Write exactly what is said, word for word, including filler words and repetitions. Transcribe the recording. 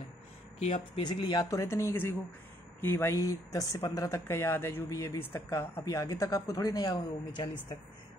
कि आप बेसिकली याद तो रहते नहीं है किसी को कि भाई दस से पंद्रह तक का याद है, जो भी है बीस तक का, अभी आगे तक आपको थोड़ी नहीं याद होंगे चालीस तक।